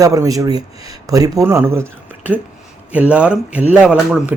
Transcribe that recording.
பரமேஸ்வருடைய பரிபூர்ண அனுகிரகத்தை பெற்று எல்லாரும் எல்லா வளங்களும் பெற்று.